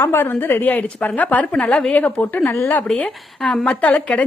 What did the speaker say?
சாம்பார் வந்து ரெடி ஆயிடுச்சு பாருங்க. பருப்பு நல்லா வேக போட்டு நல்லா அப்படியே மத்தால.